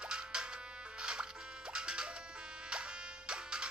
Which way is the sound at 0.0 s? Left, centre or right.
Centre.